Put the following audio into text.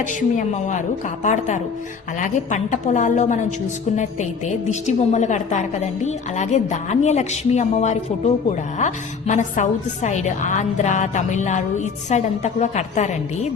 లక్ష్మి అమ్మవారు కాపాడతారు. అలాగే పంట పొలాల్లో మనం చూసుకున్నట్టయితే దిష్టి బొమ్మలు కడతారు కదండి. అలాగే ధాన్యలక్ష్మి అమ్మవారి ఫోటో కూడా మన సౌత్ సైడ్, ఆంధ్ర, తమిళనాడు ఇటు సైడ్ అంతా కూడా కడతారండి.